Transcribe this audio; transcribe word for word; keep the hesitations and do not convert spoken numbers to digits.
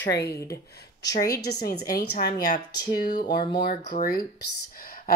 Trade. Trade just means anytime you have two or more groups.